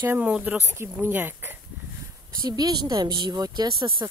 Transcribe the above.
Moudrosti buněk. Při běžném životě se